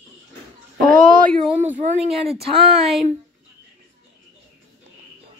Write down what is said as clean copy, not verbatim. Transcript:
Oh, you're almost running out of time.